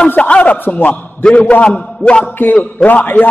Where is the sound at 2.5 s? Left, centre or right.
Left.